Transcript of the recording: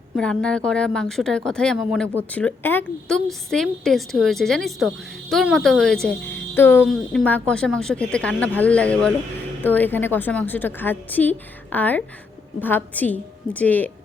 রান্না করা মাংসটার কথাই আমার মনে পড়ছিল, একদম সেম টেস্ট হয়েছে জানিস তো, তোর মতো হয়েছে। তো মা কষা মাংস খেতে কার না ভালো লাগে বলো? তো এখানে কষা মাংসটা খাচ্ছি আর ভাবছি যে।